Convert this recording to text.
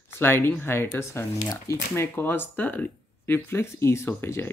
Sliding hiatus hernia. It may cause the reflux esophagitis.